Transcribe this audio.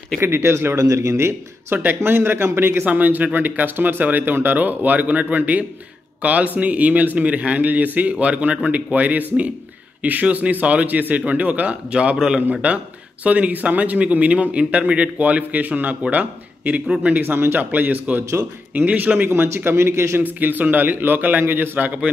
ఇక్కడ డీటెయిల్స్ ఇవ్వడం జరిగింది. సో టెక్ మహీంద్రా కంపెనీకి సంబంధించినటువంటి కస్టమర్స్ ఎవరైతే ఉంటారో వారికి ఉన్నటువంటి కాల్స్ని, ఈమెయిల్స్ని మీరు హ్యాండిల్ చేసి వారికి ఉన్నటువంటి క్వైరీస్ని, ఇష్యూస్ని సాల్వ్ చేసేటువంటి ఒక జాబ్ రోల్ అనమాట. సో దీనికి సంబంధించి మీకు minimum intermediate qualification ఉన్నా కూడా ఈ రిక్రూట్మెంట్కి సంబంధించి అప్లై చేసుకోవచ్చు. ఇంగ్లీష్లో మీకు మంచి కమ్యూనికేషన్ స్కిల్స్ ఉండాలి. లోకల్ లాంగ్వేజెస్ రాకపోయినా.